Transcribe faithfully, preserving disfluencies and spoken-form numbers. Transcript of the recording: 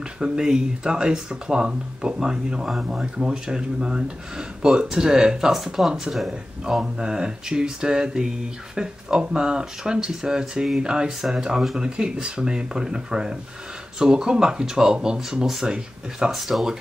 For me. That is the plan, but my, you know what I'm like, I'm always changing my mind. But today, that's the plan today. On uh, Tuesday the fifth of March twenty thirteen, I said I was gonna keep this for me and put it in a frame. So we'll come back in twelve months and we'll see if that's still the